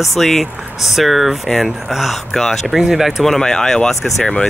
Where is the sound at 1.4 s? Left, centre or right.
Centre.